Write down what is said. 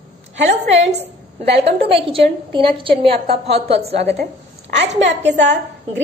Hello friends, welcome to my kitchen. Tina kitchen में आपका बहुत बहुत स्वागत है। आज मैं आपके साथ